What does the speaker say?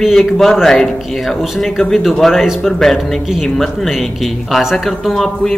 एक बार राइड की है, उसने कभी दोबारा इस पर बैठने की हिम्मत नहीं की। आशा करता हूँ आपको ये।